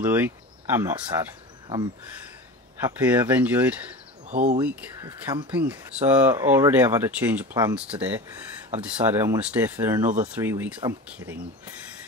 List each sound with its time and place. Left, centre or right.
0.0 s speech: centre
2.8 s speech: centre
4.3 s speech: right
4.6 s speech: centre
10.0 s speech: right
10.4 s speech: centre